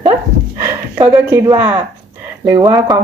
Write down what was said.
เขาก็คิดว่า หรือว่าความ